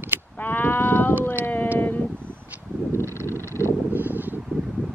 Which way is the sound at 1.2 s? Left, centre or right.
Left.